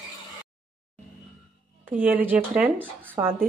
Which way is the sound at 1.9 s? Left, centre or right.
Centre.